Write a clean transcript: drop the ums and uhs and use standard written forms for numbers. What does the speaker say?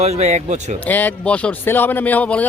বয়স ভাই 1 বছর। 1 বছর। ছেলে হবে না মেয়ে হবে বলা?